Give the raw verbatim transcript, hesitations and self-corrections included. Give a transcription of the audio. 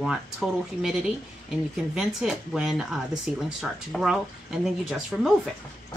Want total humidity, and you can vent it when uh, the seedlings start to grow, and then you just remove it.